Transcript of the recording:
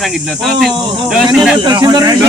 सांगितलं. तहसीलदार.